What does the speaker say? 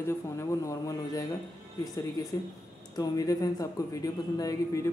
जो फ़ोन है वो नॉर्मल हो जाएगा इस तरीके से। तो उम्मीद है फ्रेंड्स आपको वीडियो पसंद आएगी। वीडियो।